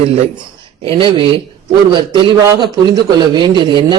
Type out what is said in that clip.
இல்லை. எனவே ஒருவர் தெளிவாக புரிந்து கொள்ள வேண்டியது.